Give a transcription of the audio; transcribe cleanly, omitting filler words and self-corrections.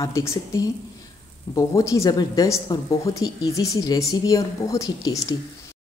आप देख सकते हैं बहुत ही ज़बरदस्त और बहुत ही इजी सी रेसिपी और बहुत ही टेस्टी।